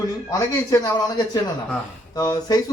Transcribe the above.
অনেকেই চেনে, আবার অনেকে চেনে না। হ্যাঁ। তো সেই।